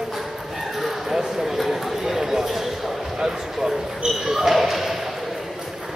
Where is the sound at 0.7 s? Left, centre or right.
Centre.